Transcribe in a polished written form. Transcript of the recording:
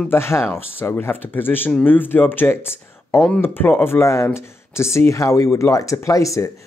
The house. So we'll have to position, move the object on the plot of land to see how we would like to place it.